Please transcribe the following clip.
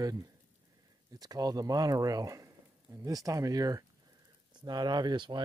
It's called the monorail. And this time of year, it's not obvious why.